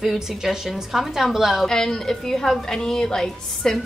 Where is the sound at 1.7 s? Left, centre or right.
Centre.